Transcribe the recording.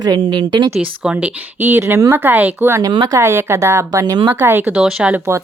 రెండింటిని తీసుకోండి. ఈ నిమ్మకాయ కదా అబ్బా, నిమ్మకాయకు దోషాలు పోతాయి.